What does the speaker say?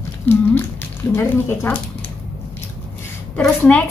Bener ini kecap. Terus next.